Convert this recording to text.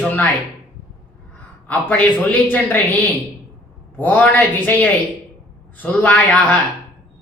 சொன்னாய். அப்படி சொல்லிச் சென்ற நீ போன திசையை சொல்வாயாக.